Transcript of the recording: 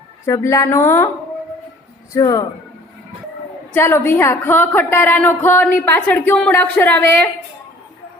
જબલાનો જ. ચાલો વિહા, ખ ખટારાનો ખ ની પાછળ કયું મૂળાક્ષર આવે?